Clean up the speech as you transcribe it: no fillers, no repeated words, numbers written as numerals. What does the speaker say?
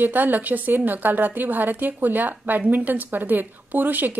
विजेता लक्ष्य सेननं काल रात्री भारतीय खुल्या बॅडमिंटन स्पर्धेत पुरुष.